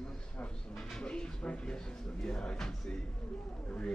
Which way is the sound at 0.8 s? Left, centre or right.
Centre.